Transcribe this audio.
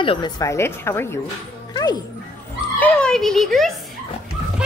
Hello, Miss Violet. How are you? Hi. Hello, Ivy Leaguers.